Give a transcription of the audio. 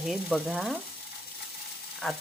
आहेत बघा.